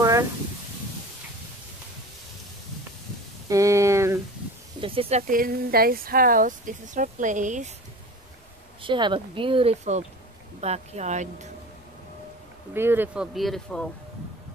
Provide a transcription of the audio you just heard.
And this is Ate Inday's house. This is her place. She have a beautiful backyard. Beautiful, beautiful.